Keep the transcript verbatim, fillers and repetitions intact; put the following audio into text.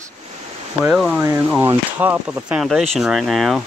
Well, I am on top of the foundation right now.